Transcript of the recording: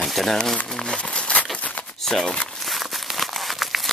Ta-da. So,